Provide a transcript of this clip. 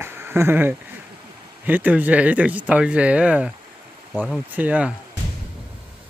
Ib tug ze ib tug tsis tau ze, pov thooj txhij.